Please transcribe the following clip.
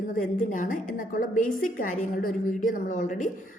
എന്തിനാണ് എന്നൊക്കെയുള്ള ബേസിക് കാര്യങ്ങളുടെ ഒരു വീഡിയോ നമ്മൾ ഓൾറെഡി